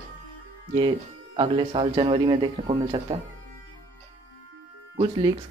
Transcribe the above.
ये अगले साल जनवरी में देखने को मिल सकता है। कुछ लीक्स।